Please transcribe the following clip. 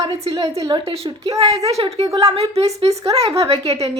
ছিল এই যে লোটে শুটকি। এই যে শুটকিগুলো আমি পিস পিস করে এভাবে কেটে নিয়ে।